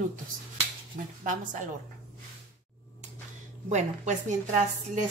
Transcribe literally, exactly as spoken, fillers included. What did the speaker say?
Minutos. Bueno, vamos al horno. Bueno, pues mientras les